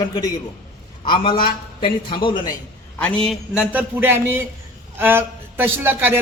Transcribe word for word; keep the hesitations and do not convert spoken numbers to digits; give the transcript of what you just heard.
कडे गेलो, आम्हाला त्यांनी थांबवलं नाही आणि नंतर पुढे आम्ही अ, तहसीलदार कार्यालय.